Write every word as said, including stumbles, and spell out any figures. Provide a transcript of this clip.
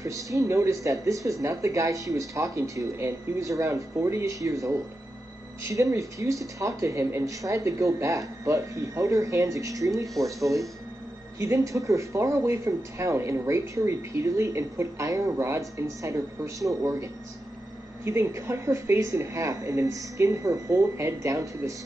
Christine noticed that this was not the guy she was talking to, and he was around forty-ish years old. She then refused to talk to him and tried to go back, but he held her hands extremely forcefully. He then took her far away from town and raped her repeatedly and put iron rods inside her personal organs. He then cut her face in half and then skinned her whole head down to the